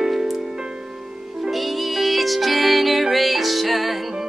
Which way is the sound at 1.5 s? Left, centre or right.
Centre.